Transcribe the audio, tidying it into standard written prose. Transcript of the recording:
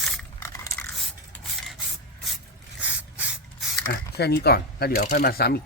อ่ะแค่นี้ก่อนแล้วเดี๋ยวค่อยมาซ้ำอีก